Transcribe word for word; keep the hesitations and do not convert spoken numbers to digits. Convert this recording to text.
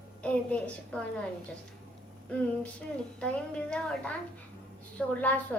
E, değişik bir oyun oynayacağız. Hmm, Şimdi dayım bize oradan sorular soruyor.